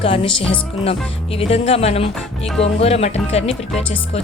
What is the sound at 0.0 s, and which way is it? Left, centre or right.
Speech, centre.